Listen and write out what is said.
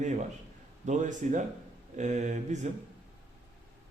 Var. Dolayısıyla bizim